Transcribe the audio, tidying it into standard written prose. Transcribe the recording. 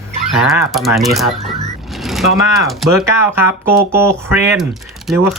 ประมาณนี้ครับ ต่อมาเบอร์ 9 ครับโกโกเครนเรียกว่า